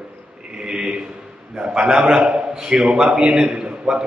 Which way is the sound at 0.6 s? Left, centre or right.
Centre.